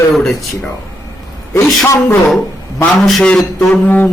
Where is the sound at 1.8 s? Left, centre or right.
Left.